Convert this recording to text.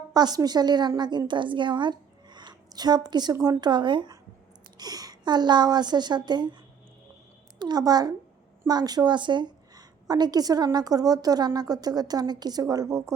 পাঁচমিশালি রান্না কিন্তু আজকে আমার সব কিছু ঘন্ট হবে। আর লাউ আছে সাথে, আবার মাংস আছে, অনেক কিছু রান্না করব। তো রান্না করতে করতে অনেক কিছু গল্প।